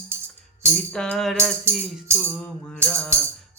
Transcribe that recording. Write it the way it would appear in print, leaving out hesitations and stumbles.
পিতার আশিস তোমরা।